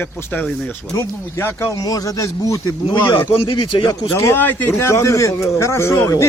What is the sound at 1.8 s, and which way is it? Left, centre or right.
Speech, left.